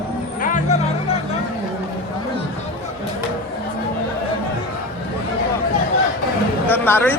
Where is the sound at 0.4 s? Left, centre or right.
Left.